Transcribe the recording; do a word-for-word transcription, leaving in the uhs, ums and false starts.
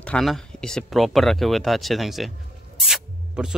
था ना, इसे प्रॉपर रखे हुए था अच्छे ढंग से। परसों।